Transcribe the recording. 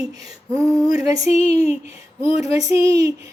Urvashi Urvashi.